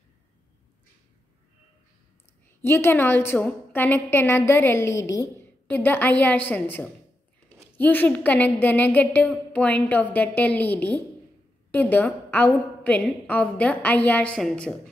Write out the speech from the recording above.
You can also connect another LED to the IR sensor. You should connect the negative point of that LED to the out pin of the IR sensor.